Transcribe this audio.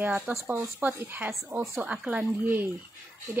Tospol spot, it has also Aclandiae. Jadi